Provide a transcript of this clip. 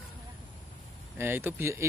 Nah, itu.